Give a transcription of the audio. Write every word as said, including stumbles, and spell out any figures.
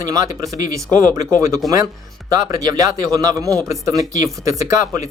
Мати при собі військово-обліковий документ та пред'являти його на вимогу представників Т Ц К,